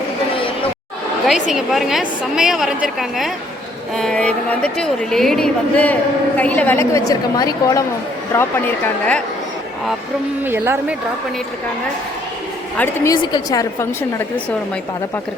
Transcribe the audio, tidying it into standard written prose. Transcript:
Guys, இங்கே பாருங்கள், செம்மையாக வரைஞ்சிருக்காங்க. இவங்க வந்துட்டு ஒரு லேடி வந்து கையில் விளக்கு வச்சிருக்க மாதிரி கோலம் ட்ரா பண்ணியிருக்காங்க. அப்புறம் எல்லாருமே ட்ரா பண்ணிட்டு இருக்காங்க. அடுத்து musical chair function நடக்குது. ஸோ நம்ம இப்போ அதை பார்க்குற.